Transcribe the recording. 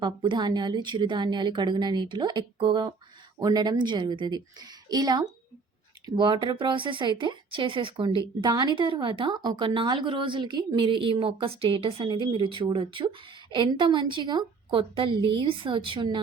పప్పు ధాన్యాలు, చిరుధాన్యాలు కడిగిన నీటిలో ఎక్కువగా ఉండడం జరుగుతది. ఇలా వాటర్ ప్రాసెస్ అయితే చేసేసుకోండి. దాని తర్వాత ఒక 4 రోజులకి మీరు ఈ మొక్క స్టేటస్ అనేది మీరు చూడొచ్చు. ఎంత మంచిగా కొత్త లీవ్స్ వచ్చున్నాయి.